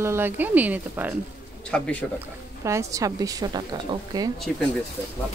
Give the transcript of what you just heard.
লাগে নিয়ে নিতে পারেন। 2600 টাকা। প্রাইস 2600 টাকা। ওকে, chip and best.